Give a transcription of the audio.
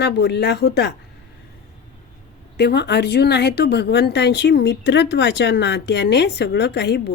बोलला होता, तेव्हा अर्जुन आहे तो भगवंतांशी मित्रत्वाच्या नात्याने सगळं काही.